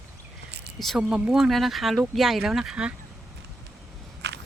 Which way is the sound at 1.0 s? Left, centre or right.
Centre.